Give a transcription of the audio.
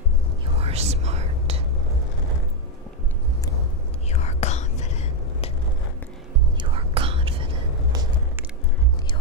You are smart. You are confident. You are confident. You